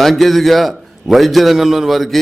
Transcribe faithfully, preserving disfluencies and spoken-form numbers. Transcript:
సాంకేతిక వైద్య రంగంలోని వారికి.